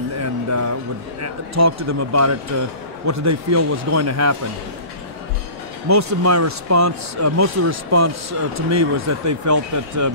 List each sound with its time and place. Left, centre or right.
0.2 s a sound: right
1.2 s speech: right
5.9 s speech: right